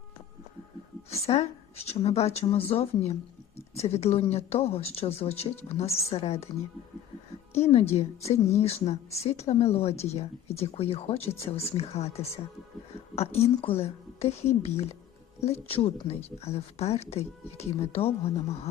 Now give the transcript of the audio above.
Все, що ми бачимо зовні, це відлуння того, що звучить у нас всередині. Іноді це ніжна, світла мелодія, від якої хочеться усміхатися, а інколи тихий біль, ледь чутний, але впертий, який ми довго намагалися.